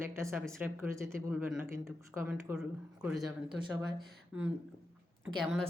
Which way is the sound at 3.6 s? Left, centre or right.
Centre.